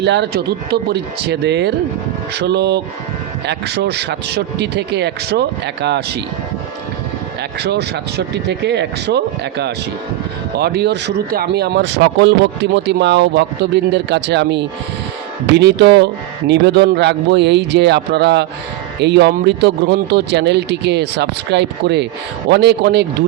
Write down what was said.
লীলার চতুর্থ পরিচ্ছেদের শ্লোক 167 থেকে 181, 167 থেকে 181। অডিওর শুরুতে আমি আমার সকল ভক্তিমতী মা ও ভক্তবৃন্দের কাছে আমি বিনীত নিবেদন রাখব এই যে আপনারা এই অমৃত গ্রন্থ চ্যানেলটিকে সাবস্ক্রাইব করে অনেক অনেক দূরে।